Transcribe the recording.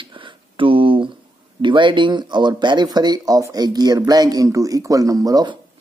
To dividing our periphery of a gear blank into equal number of